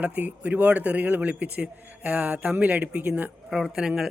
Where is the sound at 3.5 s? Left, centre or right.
Centre.